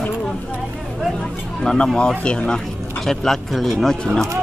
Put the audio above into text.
Los noj mov ua ke hauv no, tshaib plab kawg li no tsis no.